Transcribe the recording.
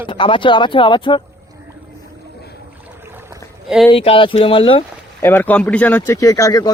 আবার ছোড়, আবার ছোড়, আবার ছোড়। এই কাদা ছুঁড়ে মারলো। এবার কম্পিটিশন হচ্ছে কে কাকে।